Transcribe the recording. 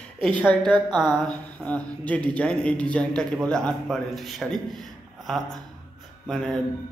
এই শাড়িটার যে ডিজাইন, এই ডিজাইনটাকে বলে আট পাড়ের শাড়ি। মানে।